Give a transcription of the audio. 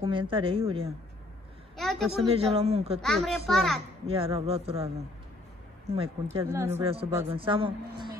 Documentare aiurea. Ia uite, Că să mergem la muncă toți. L-am reparat. Iar au luat-o razna. Nu mai contează, nici nu vreau să bag în seamă.